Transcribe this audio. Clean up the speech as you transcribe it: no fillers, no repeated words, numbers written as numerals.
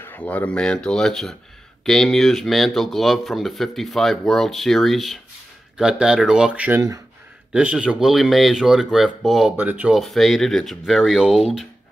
A lot of Mantle. That's a game-used Mantle glove from the 55 World Series. Got that at auction. This is a Willie Mays autographed ball, but it's all faded. It's very old.